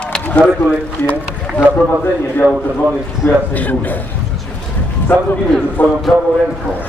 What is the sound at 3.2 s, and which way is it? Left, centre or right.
Speech, left.